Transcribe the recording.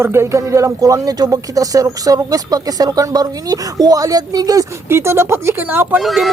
Harga ikan di dalam kolamnya coba kita serok-serok guys pakai serokan baru ini. Wah, lihat nih guys, kita dapat ikan apa nih?